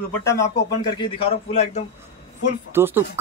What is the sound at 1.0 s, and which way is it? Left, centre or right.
Speech, left.